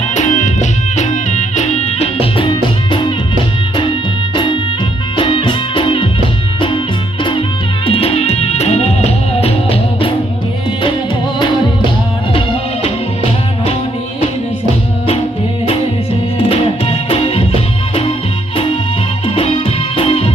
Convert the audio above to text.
હર હર ગંગે હરિદ્વાર ગંગાનો નીર.